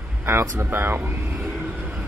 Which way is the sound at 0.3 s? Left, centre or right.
Right.